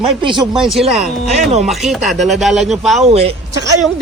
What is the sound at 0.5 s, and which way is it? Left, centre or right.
A man's voice, centre.